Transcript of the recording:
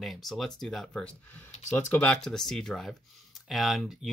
Name. So let's do that first. So let's go back to the C drive, and you